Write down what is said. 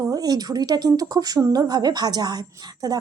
এই ঝুড়িটা কিন্তু খুব সুন্দরভাবে ভাজা হয়। তো।